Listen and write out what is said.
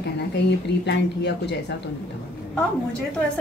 कहना है, कहीं ये प्री प्लान थी या कुछ ऐसा तो नहीं था? मुझे तो ऐसा।